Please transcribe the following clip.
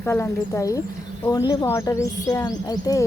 అందుతాయి. Only water ఇస్తే అయితే.